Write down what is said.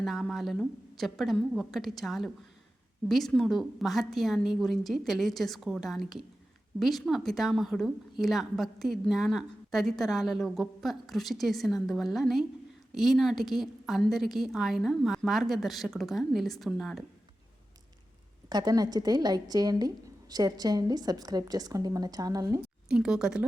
నామాలను చెప్పడం ఒక్కటి చాలు భీష్ముడు మహత్యాన్ని గురించి తెలియచేసుకోవడానికి. భీష్మ పితామహుడు ఇలా భక్తి, జ్ఞాన తదితరాలలో గొప్ప కృషి చేసినందువల్లనే ఈనాటికి అందరికీ ఆయన మార్గదర్శకుడుగా నిలుస్తున్నాడు. కథ నచ్చితే లైక్ చేయండి, షేర్ చేయండి, సబ్స్క్రైబ్ చేసుకోండి మన ఛానల్ని. ఇంకో కథలో.